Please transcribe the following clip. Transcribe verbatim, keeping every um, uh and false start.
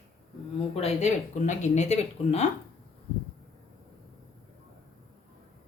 మూకుడు అయితే పెట్టుకున్నా, గిన్నె అయితే పెట్టుకున్నా.